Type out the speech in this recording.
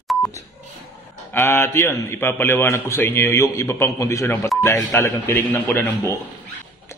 At yun, ipapaliwanag ko sa inyo yung iba pang kondisyon ng patay dahil talagang tinignan ko na ng buo.